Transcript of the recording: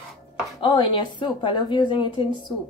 Oh, in your soup. I love using it in soup.